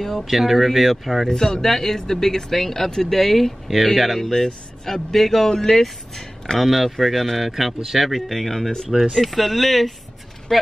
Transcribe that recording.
Gender reveal party. So that is the biggest thing of today. Yeah, we got a list. A big old list. I don't know if we're gonna accomplish everything on this list. It's a list.